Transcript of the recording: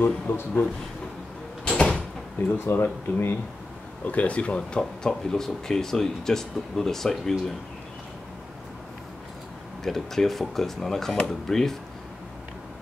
Good, looks good. It looks alright to me. Okay, I see from the top it looks okay. So you just do the side view and get a clear focus. Now I come out to breathe.